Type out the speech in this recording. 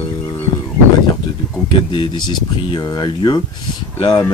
On va dire de conquête des esprits a eu lieu. Là,